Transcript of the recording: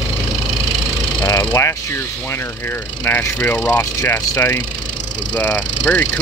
Last year's winner here at Nashville, Ross Chastain, was very cool.